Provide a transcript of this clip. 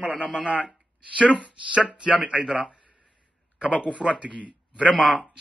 La n'an m'an ka Cherif Cheikh Tidiane Aïdara, kabako fura tigi, vraiment.